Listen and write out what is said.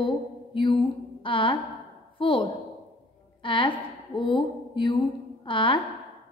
O U R 4, F O U R.